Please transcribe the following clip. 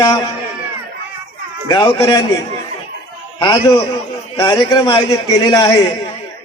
गावकऱ्यांनी हा जो कार्यक्रम आयोजित केलेला आहे.